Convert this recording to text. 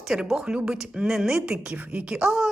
І Бог любить не нитиків, які